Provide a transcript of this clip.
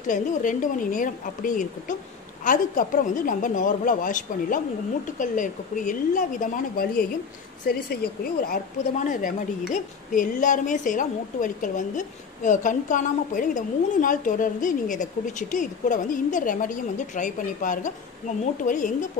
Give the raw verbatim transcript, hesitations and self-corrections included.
வந்து ஒரு ரெண்டு மணி நேரம் அப்படியே இருக்கட்டும். அதுக்கப்புறம் வந்து நம்ம நார்மலாக வாஷ் பண்ணிடலாம். உங்கள் மூட்டுக்களில் இருக்கக்கூடிய எல்லா விதமான வலியையும் சரி செய்யக்கூடிய ஒரு அற்புதமான ரெமடி இது. இது எல்லாருமே செய்யலாம். மூட்டு வலிகள் வந்து கண் காணாமல் போயிடும். இதை மூணு நாள் தொடர்ந்து நீங்கள் இதை குடிச்சிட்டு இது கூட வந்து இந்த ரெமடியும் வந்து ட்ரை பண்ணி பாருங்கள். உங்கள் மூட்டு வலி எங்கே